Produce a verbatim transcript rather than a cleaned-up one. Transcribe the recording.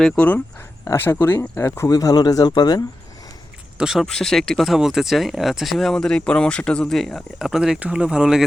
করুন, আশা করি খুবই ভালো রেজাল্ট পাবেন। তো সর্বশেষে একটি কথা বলতে চাই, চাষি ভাই, আমাদের এই পরামর্শটা যদি আপনাদের একটু হলেও ভালো লেগে।